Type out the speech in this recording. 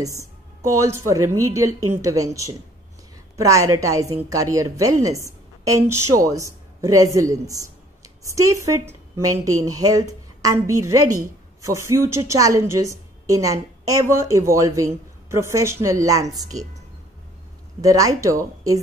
Calls for remedial intervention. Prioritizing career wellness ensures resilience. Stay fit, maintain health, and be ready for future challenges in an ever-evolving professional landscape. The writer is